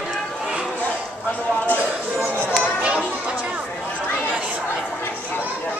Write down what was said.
Watch out. There's anybody up there.